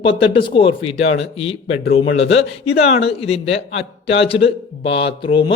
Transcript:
38 square feet ആണ് ഈ bedroom ഉള്ളത്. ഇതാണ് ഇതിൻ്റെ അറ്റാച്ച്ഡ് ബാത്റൂം.